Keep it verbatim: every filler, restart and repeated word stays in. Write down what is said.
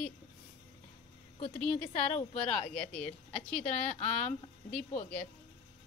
कुतरियों के सारा ऊपर आ गया तेल, अच्छी तरह आम डिप हो गया।